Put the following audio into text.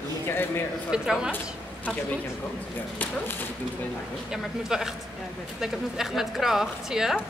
Dan moet jij meer even Heb je trauma's? Gaat het goed? Een beetje aan de kant? Ja. Zo? Ik doe het wel. Ja, maar het moet wel echt, like, het moet echt met kracht, zie je?